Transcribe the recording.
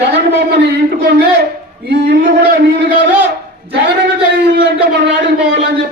జగన్ బొమ్మని ఇంటికొంది, ఈ ఇల్లు కూడా నీది కాదు, జగన్ ఇల్లు అంటే మన నాడికి పోవాలని చెప్పి.